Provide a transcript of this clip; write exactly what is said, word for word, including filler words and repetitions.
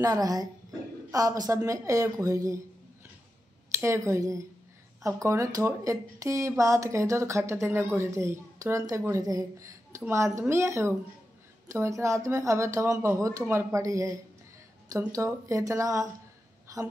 ना रहे, आप सब में एक होइए, एक होइए। अब कौनो थो इतनी बात कह दो तो खट देने गुड़ दे, तुरंत गुड़ दे। तुम आदमी हो, तुम इतना आदमी, अब तो हम बहुत उम्र पड़ी है, तुम तो इतना हम।